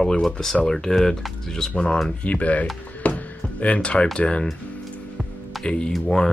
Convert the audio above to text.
Probably what the seller did is he just went on eBay and typed in AE1